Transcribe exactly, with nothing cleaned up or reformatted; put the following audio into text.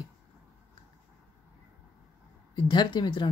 विद्यार्थी मित्रांनो.